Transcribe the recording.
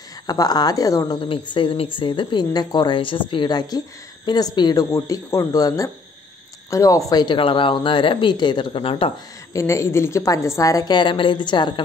അപ്പോൾ ആദ്യം അതുകൊണ്ടൊന്ന് മിക്സ് ചെയ്ത് മിക്സ് ചെയ്ത് പിന്നെ കുറേശ്ശെ സ്പീഡാക്കി പിന്നെ സ്പീഡ് കൂട്ടി കൊണ്ടുവന്ന് ഒരു ഓഫ് വൈറ്റ് കളറാവുന്നവരെ ബീറ്റ് ചെയ്തെടുക്കണം കേട്ടോ. പിന്നെ ഇതിലേക്ക് പഞ്ചസാര കാരമൽ ചെയ്ത് ചേർക്കണം.